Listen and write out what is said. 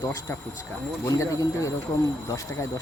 10টা ফুচকা। বনগাঁতে কিন্তু এরকম 10 টাকায় 10।